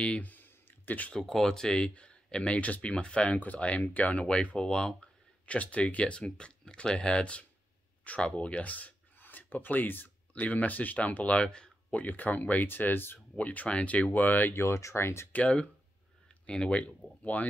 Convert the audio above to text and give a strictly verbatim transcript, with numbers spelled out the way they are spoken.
Digital quality. It may just be my phone because I am going away for a while, just to get some clear head, travel, I guess. But please leave a message down below what your current weight is, what you're trying to do, where you're trying to go in the weight wise.